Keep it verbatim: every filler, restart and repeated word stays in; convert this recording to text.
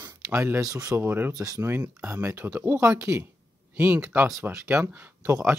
Այլ լեզու սովորելուց էս նույն մեթոդը։ Ուղղակի հինգ տաս վայրկյան թող։